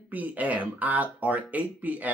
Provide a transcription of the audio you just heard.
p.m. at or 8 p.m.